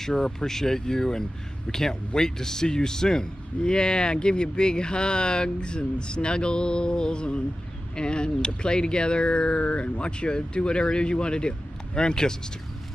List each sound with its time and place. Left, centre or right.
0.0 s a man's voice: centre